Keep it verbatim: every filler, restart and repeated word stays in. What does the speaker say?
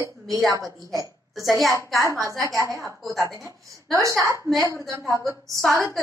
मेरा पति है। तो चलिए आखिरकार माजरा क्या है आपको बताते हैं। नमस्कार, मैं हृदय ठाकुर स्वागत।